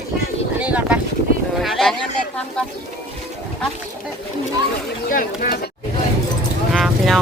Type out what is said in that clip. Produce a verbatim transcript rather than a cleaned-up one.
นี่ก่อนไป หาแลกเงินแลกคำก่อน อ่าพี่น้อง